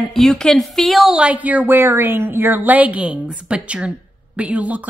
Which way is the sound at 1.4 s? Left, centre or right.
Right.